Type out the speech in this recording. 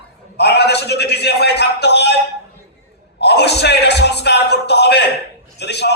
বাংলাদেশে যদি ডিজিএফআই থাকতে হয়, অবশ্যই এটা সংস্কার করতে হবে। যদি।